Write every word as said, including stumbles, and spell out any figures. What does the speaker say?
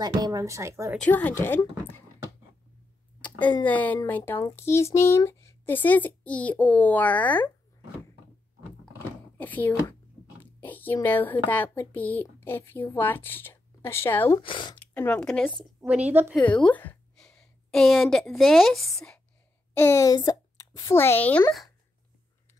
That name runs like over two hundred. And then my donkey's name. This is Eeyore. If you, you know who that would be if you watched a show. And I'm gonna Winnie the Pooh. And this is Flame.